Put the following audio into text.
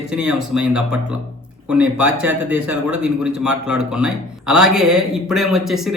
చర్చనీయాంశమైంది అప్పట్లో. కొన్ని పాశ్చాత్య దేశాలు కూడా దీని గురించి మాట్లాడుకున్నాయి. అలాగే ఇప్పుడేమొచ్చేసి